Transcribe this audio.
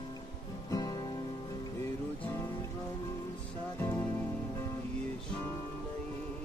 मेरो जीवन साथी येशू नै।